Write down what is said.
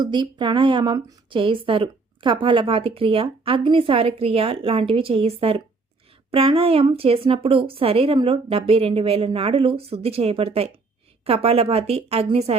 శుద్ధి ప్రాణాయామం చేయిస్తారు. కపాలభాతి క్రియ, అగ్నిసార క్రియ లాంటివి చేయిస్తారు. ప్రాణాయామం చేసినప్పుడు శరీరంలో 72,000 నాడులు శుద్ధి చేయబడతాయి. కపాలభాతి, అగ్నిసార.